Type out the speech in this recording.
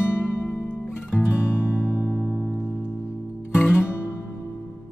(no speech)